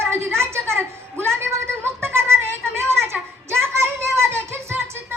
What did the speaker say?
अधिराज्य करत गुलामीमधून मुक्त करणारे एकमेव राजा, ज्या काही देवा देखील सुरक्षित.